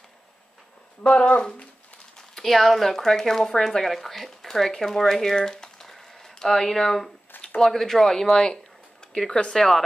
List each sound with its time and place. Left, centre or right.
1.0 s speech: left
2.3 s speech: centre
9.0 s a sound: centre
9.5 s speech: centre